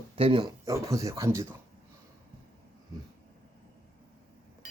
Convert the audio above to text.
대명 여기 보세요. 관지도.